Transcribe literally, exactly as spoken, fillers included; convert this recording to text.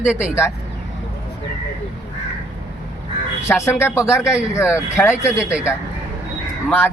देते काय शासन? काय पगार काय अ, खेळायचं देतंय काय? मा.